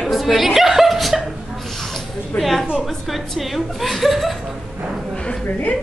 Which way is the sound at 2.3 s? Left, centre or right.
Left.